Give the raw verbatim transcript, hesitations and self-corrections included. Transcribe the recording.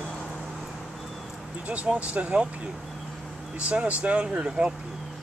He just wants to help you. He sent us down here to help you.